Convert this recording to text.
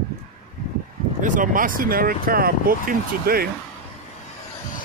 There's a mercenary car. I booked him today.